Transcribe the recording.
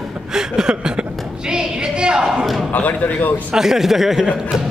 入れてよ。上がりたりが多い。上がりたがい。